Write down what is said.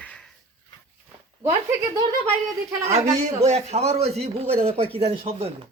ঘর থেকে দৌড়তে বাইরে দিয়ে ঠেলা আমি বইয়া খাবার রয়েছি, বউ কইতাছে কয় কি জানি শব্দ হইলো।